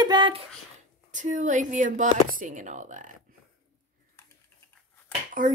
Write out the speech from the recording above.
Back to like the unboxing and all that. Are